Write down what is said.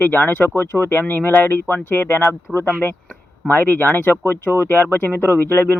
જાણી શકો છો. તેમની ઈમેલ આઈડી પણ છે, તેના થ્રુ તમે માહિતી જાણી શકો છો. ત્યાર પછી મિત્રો, વીજળી બિલ.